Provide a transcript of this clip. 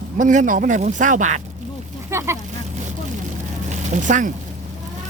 มันเงินออกมาไหนผม20 บาท ลูกทุกคนก็ฮักทุกคนนั่นล่ะ ผมสั่ง